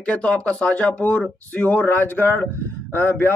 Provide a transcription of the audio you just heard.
तो आपका शाजापुर, सीहोर, राजगढ़,